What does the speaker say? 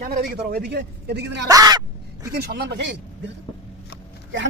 Camera এদিকে ধরো, এদিকে এদিকে। আর কি সন্ধান পাইছি।